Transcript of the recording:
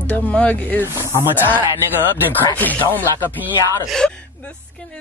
The mug is. I'ma tie that nigga up, then crack his dome like a piñata. The skin.